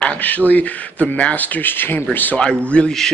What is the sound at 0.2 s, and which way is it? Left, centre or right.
Speech, left.